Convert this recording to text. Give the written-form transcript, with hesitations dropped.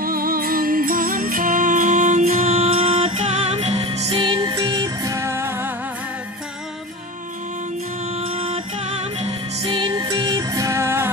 Manpangatam sin pita kamangatam sin pita.